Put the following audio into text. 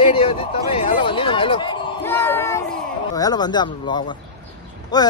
Ready हो तपाईँ? Hello भनिदिनु, हेलो हेलो भनिदियो हाम्रो भ्लगमा। ओ।